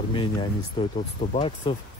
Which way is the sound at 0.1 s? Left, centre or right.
Centre.